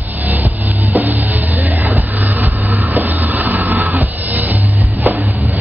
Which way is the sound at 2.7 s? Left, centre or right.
Right.